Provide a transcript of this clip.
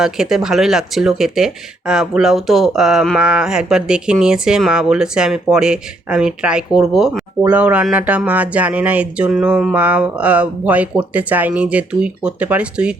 খেতে ভালোই লাগছিল খেতে। পোলাও তো মা একবার দেখে নিয়েছে, মা বলেছে আমি পরে আমি ট্রাই করব। পোলাও রান্নাটা মা জানে না, এর জন্য মা ভয় করতে চায়নি যে তুই করতে পারিস তুই।